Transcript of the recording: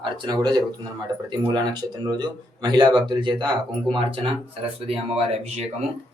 అర్చన కూడా జరుగుతుందన్నమాట. ప్రతి మూలా నక్షత్రం రోజు మహిళా భక్తుల చేత కుంకుమార్చన, సరస్వతి అమ్మవారి అభిషేకము.